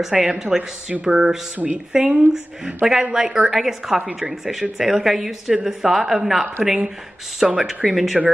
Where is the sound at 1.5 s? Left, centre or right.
Right.